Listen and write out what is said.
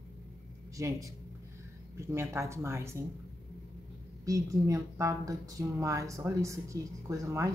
Gente, pigmentada demais, hein? Pigmentada demais. Olha isso aqui, que coisa mais